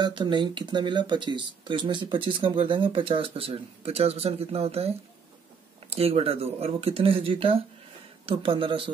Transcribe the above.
तो नहीं, कितना मिला 25, तो इसमें से 25 कम कर देंगे 50%। 50% कितना होता है 1/2, और वो कितने से जीता तो 1500।